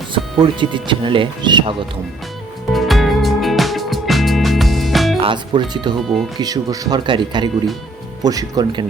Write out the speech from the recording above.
পরিচিতি চ্যানেলে স্বাগতম। আজ পরিচিত হব কিশোরগঞ্জ সরকারি কারিগরি প্রশিক্ষণ কেন্দ্র।